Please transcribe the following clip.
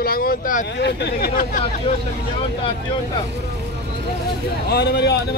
Langonta, tionta, teginonta, tionta, minyaonta, tionta.